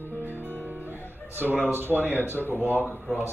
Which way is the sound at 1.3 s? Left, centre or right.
Right.